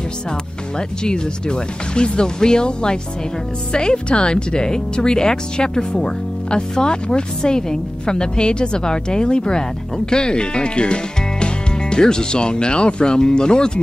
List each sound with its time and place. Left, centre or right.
0.7 s speech: left